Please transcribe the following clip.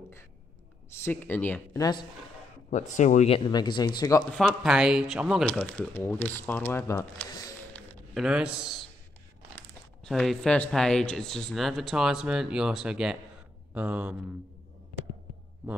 Sick, and yeah, and that's, let's see what we get in the magazine. So you got the front page. I'm not going to go through all this, by the way, but you know, so first page is just an advertisement. You also get